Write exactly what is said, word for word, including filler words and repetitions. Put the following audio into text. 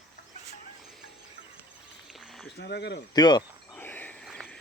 కృష్ణారావు గారు. ఇదిగో.